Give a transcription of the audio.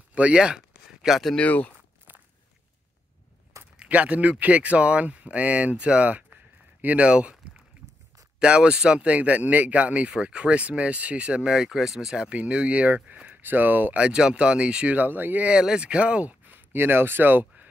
But yeah, got the new kicks on, and you know, that was something that Nick got me for Christmas. She said, Merry Christmas, Happy New Year. So I jumped on these shoes. I was like, yeah, let's go. You know, so.